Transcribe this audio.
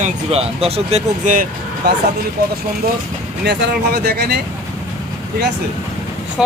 জোড়া দর্শক দেখুক যে বাচ্চা দুটি কত সুন্দর, ন্যাচারাল ভাবে দেখায়নি, ঠিক আছে।